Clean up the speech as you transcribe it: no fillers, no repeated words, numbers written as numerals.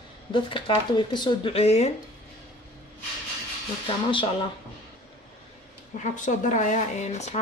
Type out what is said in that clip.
Dadka qaata way kasoo duceeyeen. Marka maasha Allah, waxaan kusoo darayaa.